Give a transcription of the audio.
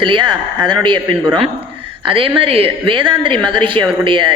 இல்லையா, அதனுடைய பின்புறம். அதே மாதிரி வேதாந்திரி மகரிஷி அவர்களுடைய